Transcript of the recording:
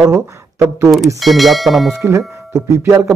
हो तब तो इससे निजात पाना मुश्किल है। तो पीपीआर का।